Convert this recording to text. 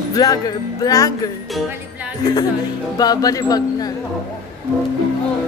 Vlogger, vlogger. Bali vlogger, sorry. Babalibag na. Oh.